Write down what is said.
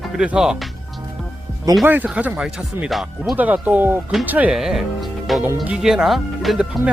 그래서 농가에서 가장 많이 찾습니다. 구보다가 또 근처에 뭐 농기계나 이런 데 판매.